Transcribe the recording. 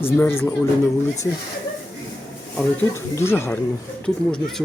Змерзла Оля на вулиці. Але тут дуже гарно. Тут можна в цьому.